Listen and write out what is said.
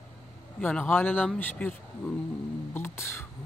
Yani halelenmiş bir bulut.